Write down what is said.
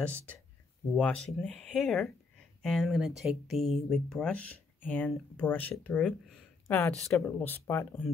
Just washing the hair, and I'm going to take the wig brush and brush it through. I discovered a little spot on